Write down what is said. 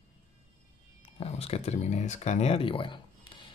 Vamos que termine de escanear y bueno.